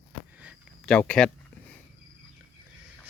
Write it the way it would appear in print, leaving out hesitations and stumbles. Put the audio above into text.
เจ้าแคท